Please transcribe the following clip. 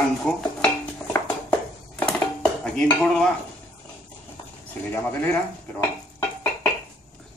Blanco. Aquí en Córdoba se le llama telera, pero vamos.